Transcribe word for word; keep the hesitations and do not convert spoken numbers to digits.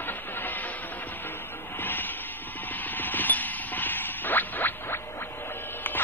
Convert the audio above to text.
(no speech)